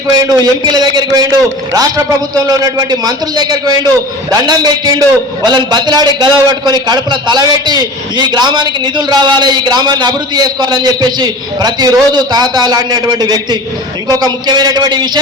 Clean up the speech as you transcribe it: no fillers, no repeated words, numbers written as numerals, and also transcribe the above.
పోయిండు, ఎంపీల దగ్గరికి పోయిండు, రాష్ట్ర ప్రభుత్వంలో ఉన్నటువంటి మంత్రుల దగ్గరికి పోయిండు, దండం పెట్టిండు, వాళ్ళని బతిలాడి గదవ పట్టుకొని కడుపులో తలపెట్టి ఈ గ్రామానికి నిధులు రావాలి, ఈ గ్రామాన్ని అభివృద్ధి చేసుకోవాలని చెప్పేసి ప్రతిరోజు తహతహలాడినటువంటి వ్యక్తి. ఇంకొక ముఖ్యమైనటువంటి విషయం.